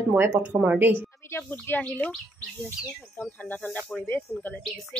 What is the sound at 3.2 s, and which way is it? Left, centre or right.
Speech, left.